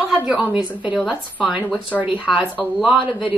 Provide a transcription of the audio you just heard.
Don't have your own music video, that's fine. Wix already has a lot of videos.